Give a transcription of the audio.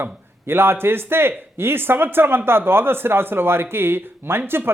ఇలా చేస్తే ఈ సంవత్సరం అంతా ద్వాదశ రాశుల వారికి మంచి.